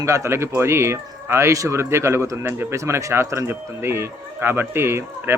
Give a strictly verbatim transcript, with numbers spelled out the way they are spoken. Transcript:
తొలగిపోయి ఆయుష్ వృద్ధి కలుగుతుందని చెప్పేసి మనకు శాస్త్రం చెప్తుంది. కాబట్టి రేపు.